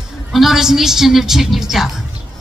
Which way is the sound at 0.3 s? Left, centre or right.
Centre.